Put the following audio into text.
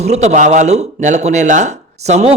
సుహృత భావాలు నెలకొనేలా సమూహ.